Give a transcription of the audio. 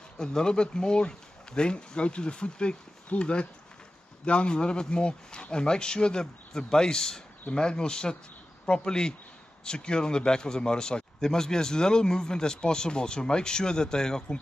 A little bit more, then go to the foot peg, pull that down a little bit more, and make sure the base, the Madmole, sit properly secure on the back of the motorcycle. There must be as little movement as possible, so make sure that they are